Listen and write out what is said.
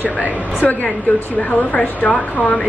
Shipping. So again, go to HelloFresh.com and